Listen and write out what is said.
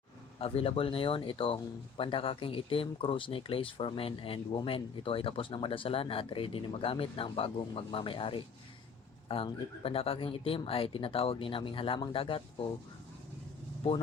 Available ngayon itong Pandakaking Itim Cross Necklace for Men and Women. Ito ay tapos ng madasalan at ready na magamit ng bagong magmamay-ari. Ang Pandakaking Itim ay tinatawag din naming halamang dagat o puno.